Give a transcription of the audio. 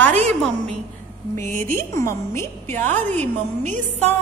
Mummy, मेरी mummy प्यारी mummy.